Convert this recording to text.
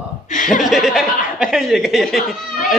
Cái gì cái gì?